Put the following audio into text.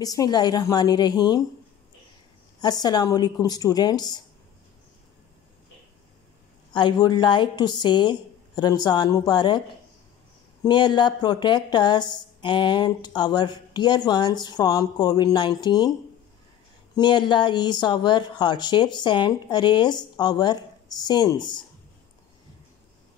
Bismillahirrahmanirrahim. Assalamu alaikum students. I would like to say Ramzan Mubarak. May Allah protect us and our dear ones from COVID-19. May Allah ease our hardships and erase our sins.